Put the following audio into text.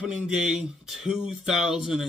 Opening day 2000.